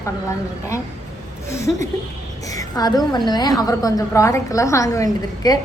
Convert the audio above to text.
பண்ணலான்னு இருக்கேன். அதுவும் பண்ணுவேன். அப்புறம் கொஞ்சம் ப்ராடக்ட்லாம் வாங்க வேண்டியது இருக்குது.